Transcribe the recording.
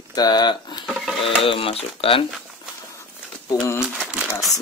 Kita masukkan tepung beras.